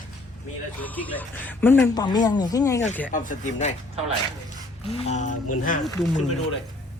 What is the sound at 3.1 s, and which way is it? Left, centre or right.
Speech, left.